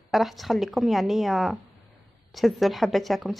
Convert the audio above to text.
راح تخليكم يعني تهزوا الحبة تاعكم.